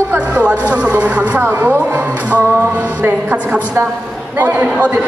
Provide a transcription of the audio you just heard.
까지 또 와주셔서 너무 감사하고 네, 같이 갑시다. 네. 어딜.